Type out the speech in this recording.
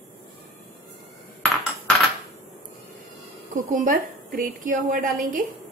Cucumber great किया हुआ डालेंगे।